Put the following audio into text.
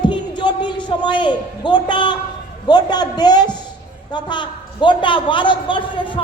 কঠিন জটিল সময়ে গোটা গোটা দেশ তথা গোটা ভারতবর্ষের।